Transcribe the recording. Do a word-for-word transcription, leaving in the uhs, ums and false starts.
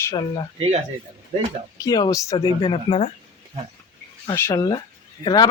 মাশাআল্লাহ। ঠিক আছে, এই দেখো, দেখি যাও। কি অবস্থা দেখবেন আপনারা। হ্যাঁ। মাশাআল্লাহ।